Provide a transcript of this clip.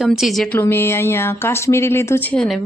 ચમચી જેટલું મેં અહીંયા કાશ્મીરી લીધું છે અને.